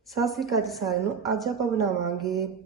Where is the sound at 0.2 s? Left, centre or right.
Centre.